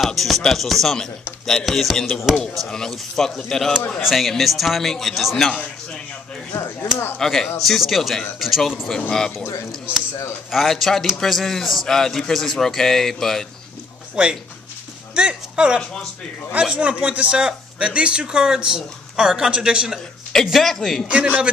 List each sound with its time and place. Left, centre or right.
0.0 s a man's voice: centre
1.7 s a man's voice: centre
6.8 s speech: left
7.2 s a man's voice: centre
10.5 s a man's voice: centre
14.2 s speech: centre
15.8 s a man's voice: centre
16.5 s speech: right
20.6 s a man's voice: centre
21.1 s speech: right